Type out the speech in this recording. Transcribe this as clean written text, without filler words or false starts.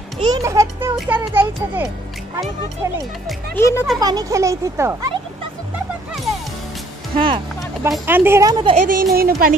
ଇନ ହେତେ ଉଚାରେ ଯାଇଛ ଯେ ପାନି କି ଖେଲେଇ। ଇନୁ ତ ପାନି ଖେଲେଇ ଥି ତ। अरे, कितना सुंदर पत्थर है। हाँ, अंधेरा में तो एदे इनु इनु पानी।